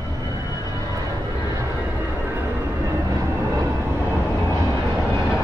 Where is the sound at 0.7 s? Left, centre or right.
Right.